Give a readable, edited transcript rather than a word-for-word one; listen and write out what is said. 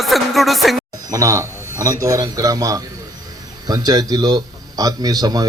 చంద్రుడు. మన అనంతవరం గ్రామ పంచాయతీలో ఆత్మీయ సమావేశం.